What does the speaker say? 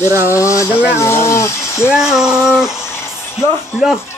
Dura oh, dura oh, dura oh. Lo, lo.